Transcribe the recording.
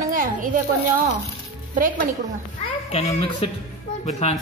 இதை கொஞ்சம் பிரேக் பண்ணி கொடுங்க. Can you mix it with hands?